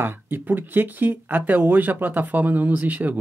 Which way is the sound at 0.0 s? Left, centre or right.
Right.